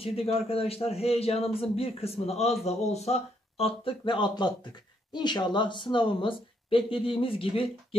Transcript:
Bitirdik arkadaşlar. Heyecanımızın bir kısmını az da olsa attık ve atlattık. İnşallah sınavımız beklediğimiz gibi.